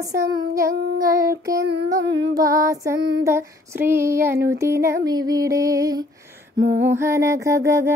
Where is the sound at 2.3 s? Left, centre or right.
Centre.